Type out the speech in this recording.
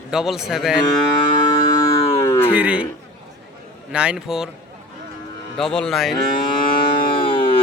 7739499।